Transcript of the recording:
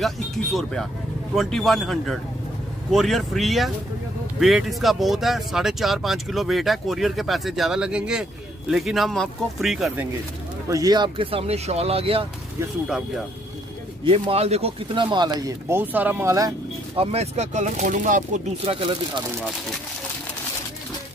2100 रुपया, 2100। Courier free है। Wait इसका बहुत है, 4.5-5 किलो वेट है। कोरियर के पैसे ज़्यादा लगेंगे लेकिन हम आपको फ्री कर देंगे। तो ये आपके सामने शॉल आ गया, ये सूट आ गया। ये माल देखो कितना माल है, ये बहुत सारा माल है। अब मैं इसका कलर खोलूंगा, आपको दूसरा कलर दिखा दूंगा आपको।